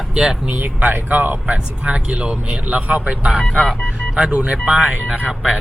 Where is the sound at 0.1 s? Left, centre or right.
Centre.